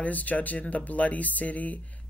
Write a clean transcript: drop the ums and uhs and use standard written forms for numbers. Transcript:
Is judging the bloody city.